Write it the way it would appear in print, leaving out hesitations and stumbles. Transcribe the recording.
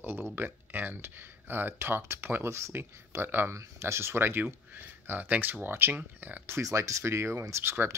A little bit and talked pointlessly, but that's just what I do. Thanks for watching. Please like this video and subscribe to